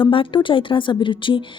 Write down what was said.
Back to Chaitra's Abhiruchi.